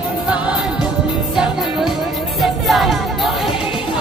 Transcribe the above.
反叛，想不滿，實在我。